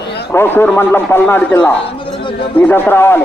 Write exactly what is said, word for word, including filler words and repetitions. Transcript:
క్రోసూరు మండలం, పల్నాడు జిల్లా. మీ జత రావాలి.